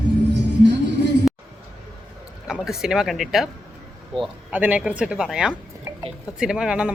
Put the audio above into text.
നമുക്ക് സിനിമ കണ്ടിട്ട് പോവാം. അതിനെക്കുറിച്ചിട്ട് പറയാം. അപ്പോൾ സിനിമ കാണാൻ.